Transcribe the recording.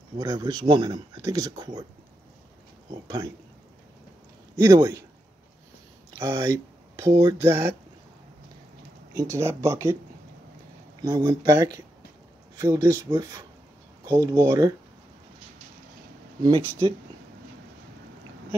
Whatever, it's one of them. I think it's a quart or a pint. Either way, I poured that into that bucket and I went back, filled this with cold water, mixed it.